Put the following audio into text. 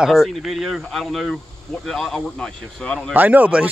I seen the video. I don't know what I work night shift, so I don't know. I know, but